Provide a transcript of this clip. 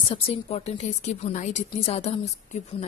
सबसे इम्पोर्टेंट है इसकी भुनाई। जितनी ज़्यादा हम इसकी भुनाई